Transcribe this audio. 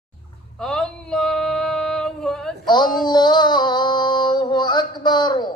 Allahu Akbar. Allahu Akbar.